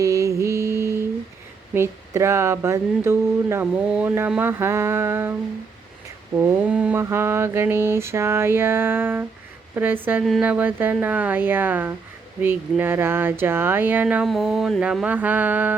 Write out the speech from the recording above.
ದೇಹಿ ಮಿತ್ರಬಂಧು ನಮೋ ನಮಃ. ಓಂ ಮಹಾಗಣೇಶಾಯ ಪ್ರಸನ್ನವದನಾಯ ವಿಘ್ನರಾಜಾಯ ನಮೋ ನಮಃ.